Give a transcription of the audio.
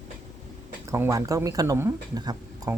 ของหวานก็มีขนมนะครับของ